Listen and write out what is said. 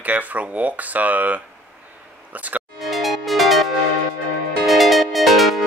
Go for a walk, so let's go.